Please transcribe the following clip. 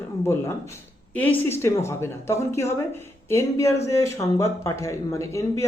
বললাম, এই সিস্টেমে হবে না। তখন কি হবে? এনবিআর যে সংবাদ পাঠায়, মানে এনবিআর।